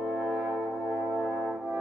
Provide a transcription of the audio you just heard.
(no speech)